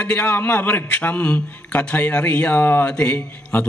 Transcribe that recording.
ഗ്രാമവൃക്ഷം കഥയറിയാതെ. അത്.